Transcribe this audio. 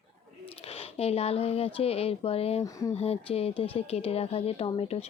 এই লাল হয়ে গেছে। এরপরে হচ্ছে এতে সে কেটে রাখা যে টমেটো।